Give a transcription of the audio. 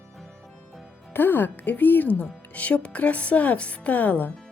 Так, вірно, щоб краса встала.